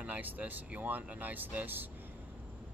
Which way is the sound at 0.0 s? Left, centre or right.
Right.